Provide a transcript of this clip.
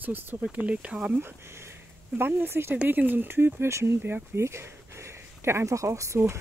Zurückgelegt haben, wandelt sich der Weg in so einen typischen Bergweg, der einfach auch so